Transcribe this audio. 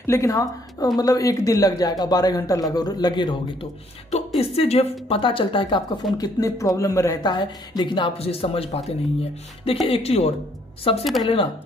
लेकिन हाँ मतलब एक दिन लग जाएगा, 12 घंटा लगे रहोगे तो इससे जो है पता चलता है कि आपका फ़ोन कितने प्रॉब्लम में रहता है, लेकिन आप उसे समझ पाते नहीं हैं। देखिए एक चीज़ और, सबसे पहले ना।